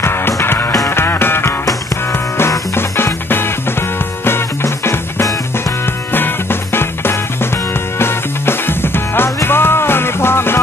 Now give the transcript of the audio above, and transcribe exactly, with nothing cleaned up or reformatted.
I live on.